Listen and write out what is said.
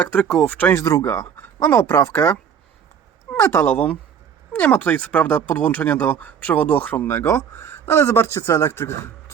Elektryków, część druga. Mamy oprawkę metalową. Nie ma tutaj co prawda podłączenia do przewodu ochronnego, no ale zobaczcie, co elektryk.